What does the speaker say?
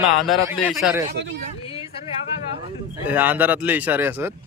अंधारातले इशारे असत, हे अंधारातले इशारे असत.